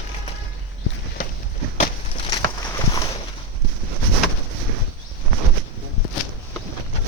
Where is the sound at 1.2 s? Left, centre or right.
Left.